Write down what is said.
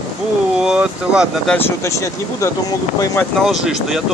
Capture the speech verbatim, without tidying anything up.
Вот, ладно, дальше уточнять не буду, а то могут поймать на лжи, что я